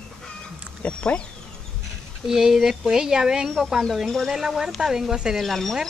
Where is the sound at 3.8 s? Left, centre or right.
Centre.